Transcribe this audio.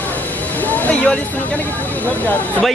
ये वाली सुनो क्या ना कि पूरी उधर जा रही है। तो भाई।